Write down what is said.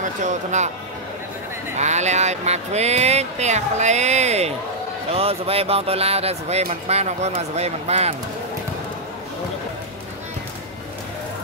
មកចូលថ្នាក់ បាទ លេឲ្យម៉ាប់ឆ្វេងផ្ទះក្លេចូលសវេបងដុល្លារ តែសវេមិនបានបងប្អូន មកសវេមិនបាន។